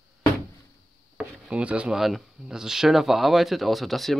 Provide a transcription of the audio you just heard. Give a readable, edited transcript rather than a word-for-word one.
Gucken wir uns erstmal an. Das ist schöner verarbeitet, außer das hier.